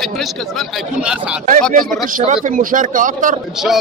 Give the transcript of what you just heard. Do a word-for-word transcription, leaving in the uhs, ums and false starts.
مش كسبان هيكون أسعد. شايف نسبه الشباب في المشاركة أكتر؟ ان شاء.